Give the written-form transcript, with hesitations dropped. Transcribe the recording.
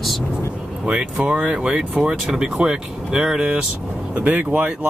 Wait for it, wait for it, it's gonna be quick. There it is, the big white light.